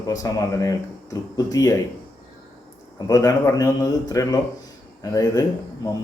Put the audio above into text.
അപ്പോൾ സമാധാനം, അയാൾക്ക് തൃപ്തിയായി. അപ്പോൾ അതാണ് പറഞ്ഞു വന്നത്, ഇത്രയേ ഉള്ളൂ. അതായത്.